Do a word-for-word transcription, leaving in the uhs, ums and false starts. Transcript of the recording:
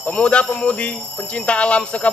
Pemuda-pemudi pencinta alam.